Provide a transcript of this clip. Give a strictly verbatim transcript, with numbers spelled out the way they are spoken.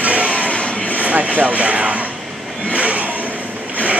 I fell down.